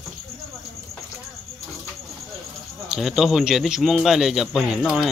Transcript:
Thế tôi hôn chuyện thì chúng mong cái này giờ bao nhiêu nó.